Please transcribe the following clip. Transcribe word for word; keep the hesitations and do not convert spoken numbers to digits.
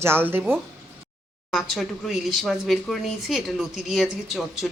জাল দেবো। পাঁচ ছয় টুকরো ইলিশ মাছ বের করে নিয়েছি, এটা লতি দিয়ে আজকে চচ্চড়ি।